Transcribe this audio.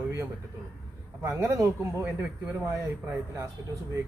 ചെയ്യാൻ പറ്റത്തുള്ളൂ. അപ്പോൾ അങ്ങനെ നോക്കുമ്പോൾ എൻ്റെ വ്യക്തിപരമായ അഭിപ്രായത്തിൽ ആസ്ബറ്റോസ് ഉപയോഗിക്കുന്ന.